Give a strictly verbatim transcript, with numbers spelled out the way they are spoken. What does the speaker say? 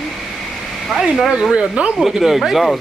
I didn't know that was a real number. Look at the exhaust.